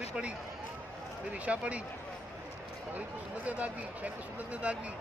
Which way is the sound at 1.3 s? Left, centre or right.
Centre.